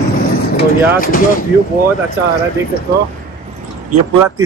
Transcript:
तो यहाँ से जो व्यू बहुत अच्छा आ रहा है, देख सकते हो। ये पूरा।